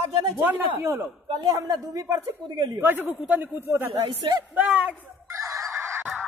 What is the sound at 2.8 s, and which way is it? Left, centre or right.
A woman's voice, right.